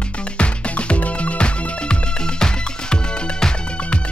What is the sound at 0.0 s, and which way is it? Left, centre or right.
Music, left.